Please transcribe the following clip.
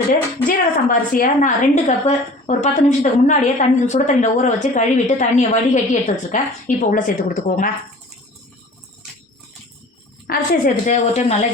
ஜீரக சம்பா அரிசியை நான் 2 கப்பு ஒரு 10 நிமிஷத்துக்கு முன்னாடியே தண்ணி சுட தண்ணியில் ஊற வச்சு கழுவிட்டு தண்ணியை வடிகட்டி எடுத்து வச்சுருக்கேன். இப்போ உள்ளே சேர்த்து கொடுத்துக்கோங்க. அரிசியை சேர்த்துட்டு ஒரு டைம் நல்லா.